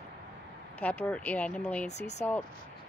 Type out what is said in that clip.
Pepper and Himalayan sea salt.